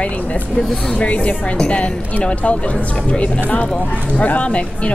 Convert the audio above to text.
Writing this, because this is very different than, you know, a television script or even a novel or a comic.